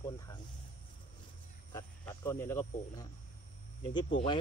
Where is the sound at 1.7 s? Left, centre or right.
Centre.